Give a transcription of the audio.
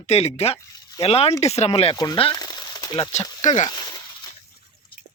తేలిగ్గా ఎలాంటి శ్రమ లేకుండా ఇలా చక్కగా.